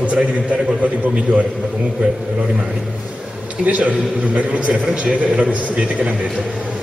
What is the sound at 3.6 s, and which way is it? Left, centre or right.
A man's voice, right.